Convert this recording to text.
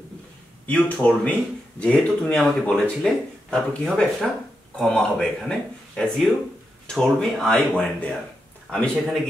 You told me, যেহেতু তুমি আমাকে বলেছিলে, তারপর কি হবে? একটা কমা হবে এখানে। As you told me, I went there, আমি সেখানে।